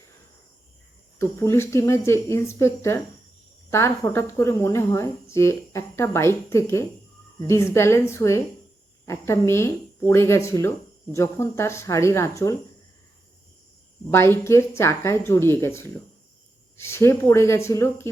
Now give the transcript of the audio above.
তো পুলিশ টিমের যে ইন্সপেক্টর, তার হঠাৎ করে মনে হয় যে একটা বাইক থেকে ডিসব্যালেন্স হয়ে একটা মেয়ে পড়ে গেছিলো, যখন তার শাড়ির আঁচল বাইকের চাকায় জড়িয়ে গেছিলো, সে পড়ে গেছিলো।